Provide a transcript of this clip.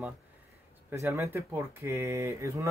Especialmente porque es una